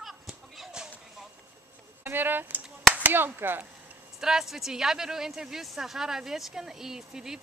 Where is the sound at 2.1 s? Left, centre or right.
Right.